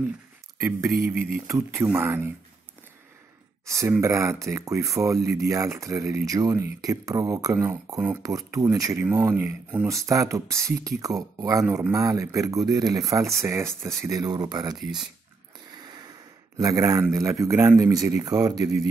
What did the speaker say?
E brividi tutti umani. Sembrate quei folli di altre religioni che provocano con opportune cerimonie uno stato psichico o anormale per godere le false estasi dei loro paradisi. La grande, la più grande misericordia di Dio.